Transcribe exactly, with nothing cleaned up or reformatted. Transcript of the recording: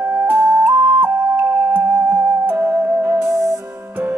(no speech)